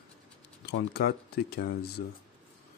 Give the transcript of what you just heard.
34 et 15.